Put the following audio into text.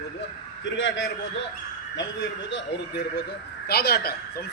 ತಿರುಗಾಟ ಇರ್ಬೋದು, ನಮ್ಮದು ಇರ್ಬೋದು, ಅವ್ರದ್ದು ಇರ್ಬೋದು, ಕಾದಾಟ.